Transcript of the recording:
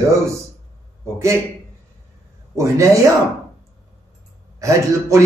Windows. OK، وهنايا هاد.